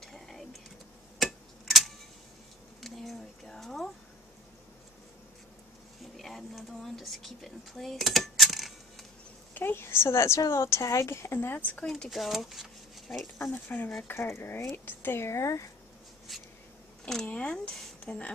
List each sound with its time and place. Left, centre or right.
0.0 s a sound: centre
1.2 s tick-tock: centre
2.8 s a sound: centre
6.1 s a sound: centre
9.5 s a woman's voice: left
11.3 s speech: left
11.7 s speech: centre
13.5 s speech: left
14.0 s a woman's voice: left
17.0 s speech: centre